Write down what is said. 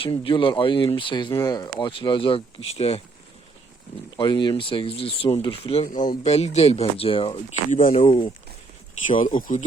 Şimdi diyorlar ayın 28'ine açılacak işte, ayın 28'i sondur filan ama belli değil bence ya. Çünkü ben o kağıt okudum.